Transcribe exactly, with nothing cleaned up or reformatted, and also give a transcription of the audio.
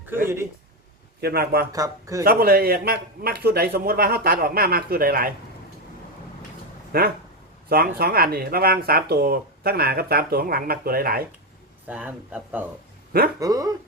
คืออยู่ดิ เขียนมากบ่ ครับคือ ซับเลยเอกมักมักชุดใดสมมติว่าเขาตัดออกมามักชุดใดหลายนะสองสองอันนี่ระหว่างสามตัวทั้งหน้ากับสามตัวข้างหลังมักตัวใดหลาย สามกับเก้า ฮะ หือ